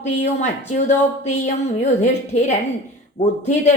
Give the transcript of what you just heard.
അച്യുതോക്തിയും യുധിഷ്ഠിരൻ ബുദ്ധി.